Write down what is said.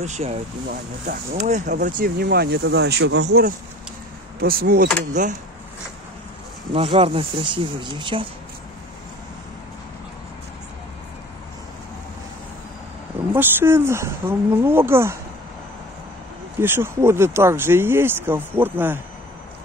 Обращают внимание. Так, ну мы обратим внимание тогда еще на город. Посмотрим, да? На гарных, красивых девчат. Машин много. Пешеходы также есть. Комфортно.